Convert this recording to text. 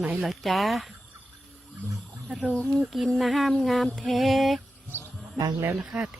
ไหนเหรอจ๊ะ รุ้งกินน้ำงามแท้ บางแล้วนะคะ